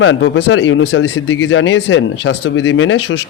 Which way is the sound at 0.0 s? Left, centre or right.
Left.